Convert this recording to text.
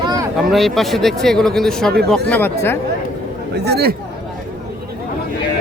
আমরা এই পাশে দেখছি এগুলো কিন্তু সবই বকনা বাচ্চা। ওই যে রে।